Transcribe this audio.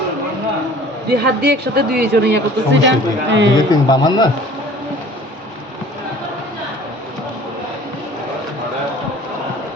দুই হাত দিয়ে একসাথে দুইজনে ইয়া করতেছে এটা। বামান না।